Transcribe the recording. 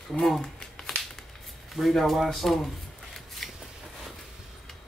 Come on. Bring that ass on.